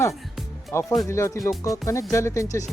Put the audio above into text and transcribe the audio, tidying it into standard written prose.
Offer दिल्यावरती लोक connect झाले त्यांच्याशी.